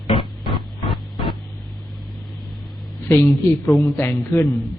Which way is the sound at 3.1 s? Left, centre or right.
Left.